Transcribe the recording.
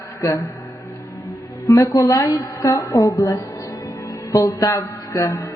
Миколаївська область. Полтавська.